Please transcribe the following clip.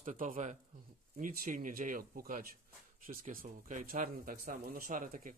Pasztetowe, nic się im nie dzieje, odpukać. Wszystkie są ok. Czarne tak samo, no szare, tak jak